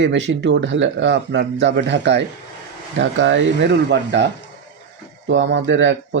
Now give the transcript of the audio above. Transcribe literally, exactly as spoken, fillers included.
এই মেশিনটিও ঢালে আপনার যাবে ঢাকায়, ঢাকায় মেরুল বাড্ডা। তো আমাদের এক।